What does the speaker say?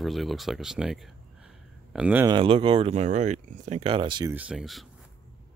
Really looks like a snake. And then I look over to my right, and thank God I see these things.